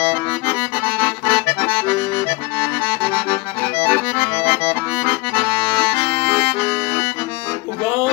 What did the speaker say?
(no speech)